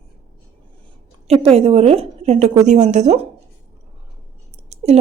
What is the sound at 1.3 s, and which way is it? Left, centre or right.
A woman's voice, right.